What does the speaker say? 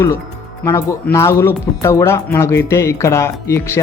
మనకు నాగులు పుట్ట కూడా మనకైతే ఇక్కడ ఈ.